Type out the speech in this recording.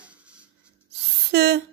S.